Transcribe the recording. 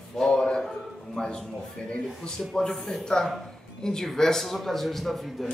Fora, com mais uma oferenda que você pode ofertar em diversas ocasiões da vida, né?